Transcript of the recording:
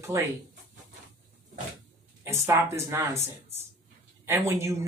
Play and stop this nonsense. And when you